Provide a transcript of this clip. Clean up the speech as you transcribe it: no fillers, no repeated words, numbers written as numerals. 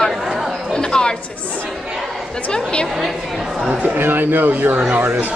An artist. That's why I'm here. Okay, and I know you're an artist.